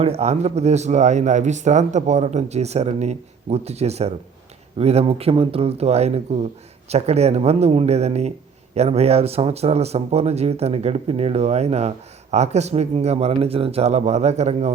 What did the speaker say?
ఆంధ్రప్రదేశ్లో ఆయన అవిశ్రాంత పోరాటం చేశారని గుర్తు చేశారు. వివిధ ముఖ్యమంత్రులతో ఆయనకు చక్కటి అనుబంధం ఉండేదని, 86 సంవత్సరాల సంపూర్ణ జీవితాన్ని గడిపి నేడు ఆయన ఆకస్మికంగా మరణించడం చాలా బాధాకరంగా.